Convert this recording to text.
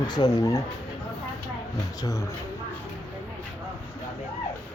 목사님이 네, 저.